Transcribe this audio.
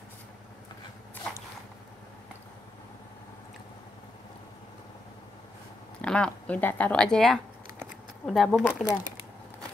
Nggak mau, udah taruh aja ya. Udah bobok kalian.